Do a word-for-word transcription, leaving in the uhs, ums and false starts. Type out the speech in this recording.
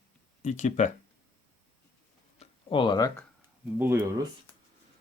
iki P olarak buluyoruz.